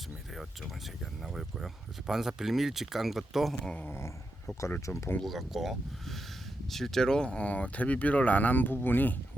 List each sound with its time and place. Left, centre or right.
1.2 s speech: centre
3.8 s speech: left
5.2 s speech: centre; by 9.1 s left